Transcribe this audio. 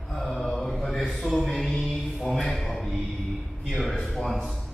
Because there's so many format of the tear response.